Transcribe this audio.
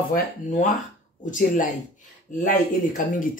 Noir, otie l'ail, l'ail eleka mingi.